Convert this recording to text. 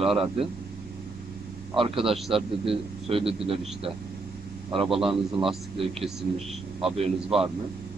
Aradı. Arkadaşlar dedi, söylediler işte. Arabalarınızın lastikleri kesilmiş, haberiniz var mı?